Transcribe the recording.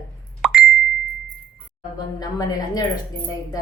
ಬಂದು ನಮ್ಮ ಮನೇಲಿ 12 ವರ್ಷದಿಂದ ಇದ್ದ.